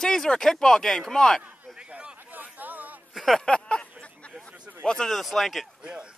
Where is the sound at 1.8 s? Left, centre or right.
Right.